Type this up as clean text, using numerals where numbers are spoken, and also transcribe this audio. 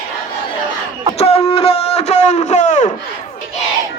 চলবে, চলছে।